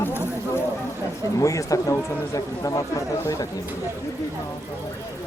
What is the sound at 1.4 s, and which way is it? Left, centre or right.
A man's voice, left.